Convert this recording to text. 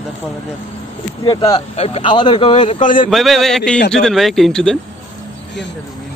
আমাদের কলেজের ভাই ভাই ভাই একটা ইন্ট্রো দেন, ভাই একটা ইন্ট্রো দেন।